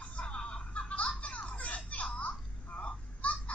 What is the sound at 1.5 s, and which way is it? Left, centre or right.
Children playing, left.